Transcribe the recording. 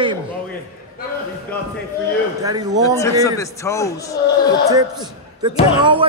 Logan, these belts ain't for you. That elongated. The tips of his toes. The tips. The tips. Oh,